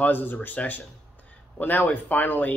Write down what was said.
Causes a recession. Well, now we've finally